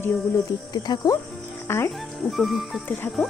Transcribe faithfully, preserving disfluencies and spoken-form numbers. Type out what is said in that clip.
ভিডিওগুলো দেখতে থাকো আর উপভোগ করতে থাকো।